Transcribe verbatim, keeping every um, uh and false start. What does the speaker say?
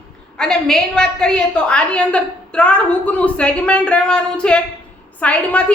અને મેઇન વાત કરીએ તો આની અંદર ત્રણ હુકનું સેગમેન્ટ રહેવાનું છે. સાઈડમાંથી.